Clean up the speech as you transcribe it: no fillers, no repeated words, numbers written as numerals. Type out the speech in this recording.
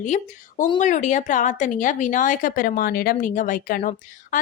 உங்களுடைய பிரார்த்தனையை விநாயக பெருமானிடம் நீங்கள் வைக்கணும்.